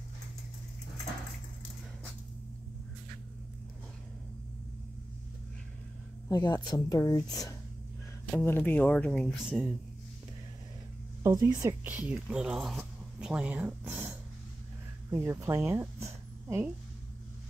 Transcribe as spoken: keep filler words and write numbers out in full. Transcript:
I got some birds I'm gonna be ordering soon. Oh, these are cute little plants. For your plants, eh?